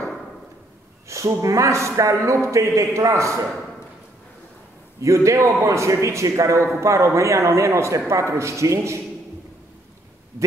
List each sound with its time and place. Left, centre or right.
1.0 s speech: right
5.0 s speech: right